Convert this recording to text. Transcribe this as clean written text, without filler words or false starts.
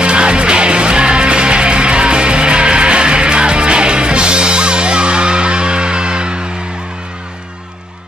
(no speech)